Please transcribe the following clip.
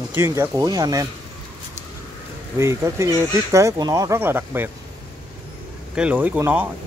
Chuyên chẻ củi nha anh em. Vì cái thiết kế của nó rất là đặc biệt. Cái lưỡi của nó.